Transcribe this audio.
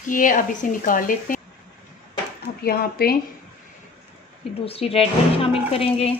ये अब इसे निकाल लेते हैं। अब यहाँ पे दूसरी रेड वाली शामिल करेंगे।